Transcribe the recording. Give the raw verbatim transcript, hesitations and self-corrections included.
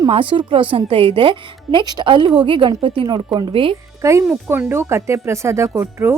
ಮಾಸೂರ್ cross ಅಂತ ಇದೆ. Next ಅಲ್ಲಿ ಹೋಗಿ ಗಣಪತಿ ನೋಡ್ಕೊಂಡ್ವಿ. ಕೈ ಮುಕ್ಕೊಂಡು ಕತ್ತೆ ಪ್ರಸಾದ ಕೊಟ್ಟರು.